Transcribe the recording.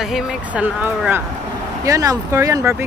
Tahimik Sanaura. Yan ang Korean barbecue.